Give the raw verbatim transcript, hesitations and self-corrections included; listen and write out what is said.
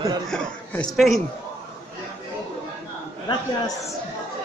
Spain. Gracias.